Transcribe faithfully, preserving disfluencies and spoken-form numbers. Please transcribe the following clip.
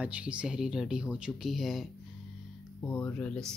आज की सहरी रेडी हो चुकी है और लस्सी।